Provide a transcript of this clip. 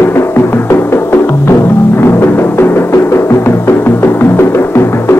(no speech)